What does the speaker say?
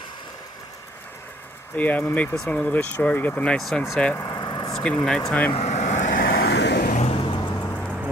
But yeah, I'm gonna make this one a little bit short. You got the nice sunset. It's getting nighttime.